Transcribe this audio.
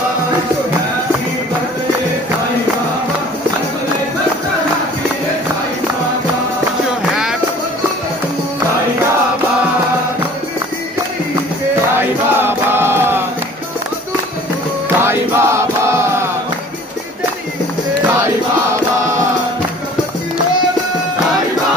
Sai Baba. Sai Baba. Sai Baba.